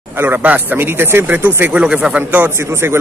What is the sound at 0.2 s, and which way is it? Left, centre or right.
A man's voice, right.